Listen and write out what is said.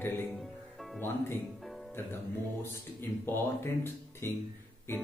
Telling one thing, that the most important thing in